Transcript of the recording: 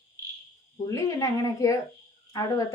പുള്ളി പിന്നെ അങ്ങനെയൊക്കെ അവിടെ.